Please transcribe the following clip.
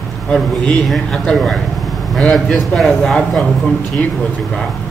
और वही हैं अकल वाले। भला जिस पर अज़ाब का हुक्म ठीक हो चुका।